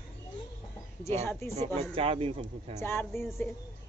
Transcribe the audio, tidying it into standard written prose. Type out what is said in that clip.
जे हाथी से। तो आप लोग 4 दिन से भूखे हैं। 4 दिन से।